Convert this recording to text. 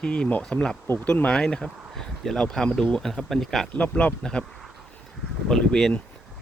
ที่เหมาะสำหรับปลูกต้นไม้นะครับ เดี๋ยวเราพามาดูนะครับบรรยากาศรอบๆนะครับ บริเวณ